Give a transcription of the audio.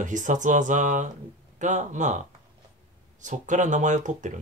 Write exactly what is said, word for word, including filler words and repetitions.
必殺技が、まあ、そっから名前を取ってる。